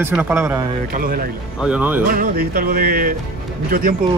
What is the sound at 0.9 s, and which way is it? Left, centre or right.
Music, right.